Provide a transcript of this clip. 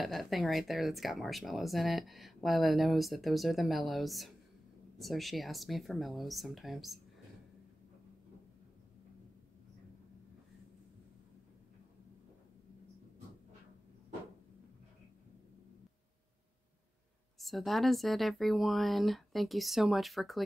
That thing right there that's got marshmallows in it. Lila knows that those are the mellows. So she asks me for mellows sometimes. So that is it, everyone. Thank you so much for clicking.